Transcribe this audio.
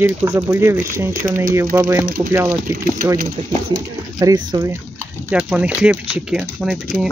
Недільку заболів і ще нічого не їв. Баба йому купляла тільки сьогодні такі ці рисові, як вони, хлібчики. Вони такі.